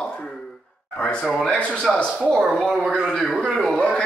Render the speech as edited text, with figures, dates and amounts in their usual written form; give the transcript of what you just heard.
All right, so on exercise 4, what we're gonna do, we're gonna do a low